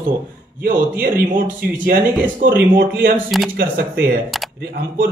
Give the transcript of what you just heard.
ये होती है रिमोट स्विच, यानी कि इसको रिमोटली हम स्विच कर सकते हैं। हमको।